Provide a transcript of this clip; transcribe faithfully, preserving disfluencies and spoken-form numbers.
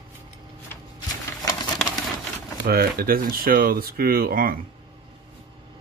But it doesn't show the screw on.